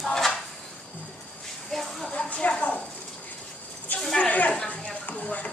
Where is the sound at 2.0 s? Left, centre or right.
Left.